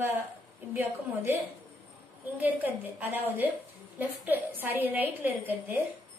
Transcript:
இப்படி வைக்கும் போது இங்கே இருக்கிறது, அதாவது லெஃப்ட் சாரி ரைட்டில் இருக்கிறது.